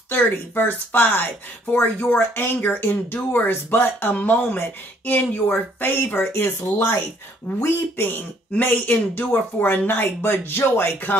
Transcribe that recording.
30, verse 5. For your anger endures but a moment. In your favor is life. Weeping may endure for a night, but joy comes.